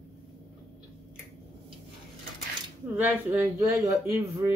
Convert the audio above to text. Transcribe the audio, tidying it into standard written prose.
You guys enjoy your evening.